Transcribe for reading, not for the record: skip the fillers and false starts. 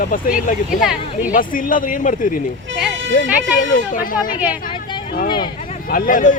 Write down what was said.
ಬಸ್ಸೇ ಇಲ್ಲಾಗಿತ್ತು. ನಿಮ್ ಬಸ್ ಇಲ್ಲ ಅಂದ್ರೆ ಏನ್ ಮಾಡ್ತೀರಿ ನೀವು? ಕಾಯ್ತಾ ಇರುವುದು ಬಸ್ ಸ್ಟಾಪಿಗೆ. ಅಲ್ಲೇ.